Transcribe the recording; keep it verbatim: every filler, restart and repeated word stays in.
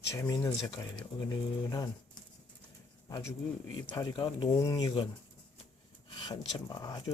재미있는 색깔이에요. 은은한 아주 그 이파리가 농익은 한참 아주.